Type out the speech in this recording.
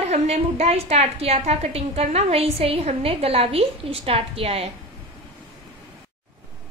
हमने मुड्ढा स्टार्ट किया था कटिंग करना, वहीं से ही हमने गला भी स्टार्ट किया है।